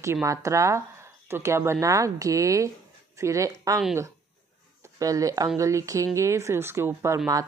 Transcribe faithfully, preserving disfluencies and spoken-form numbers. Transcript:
की मात्रा, तो क्या बना? गे। फिर है अंग, तो पहले अंग लिखेंगे, फिर उसके ऊपर मात्रा।